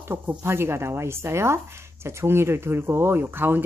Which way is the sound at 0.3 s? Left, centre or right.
Right.